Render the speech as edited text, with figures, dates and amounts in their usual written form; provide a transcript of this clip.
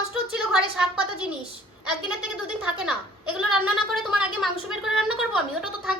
নষ্ট হচ্ছিল ঘরে শাক পাতা জিনিস, একদিনের থেকে দুদিন থাকে না। এগুলো রান্না না করে তোমার আগে মাংস বের করে রান্না করবো আমি, ওটা তো থাকবে।